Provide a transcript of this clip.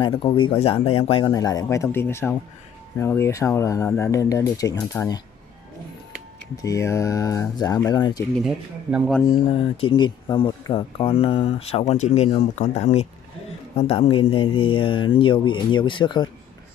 Này nó có ghi gọi giá đây, em quay con này lại để em quay thông tin phía sau. Nó ghi sau là nó đã điều chỉnh hoàn toàn nhỉ. Thì giá mấy con này 9.000 hết, 5 con 9.000 và một con 6 con 9.000 và một con 8.000. Con 8.000 thì nhiều bị nhiều cái xước hơn.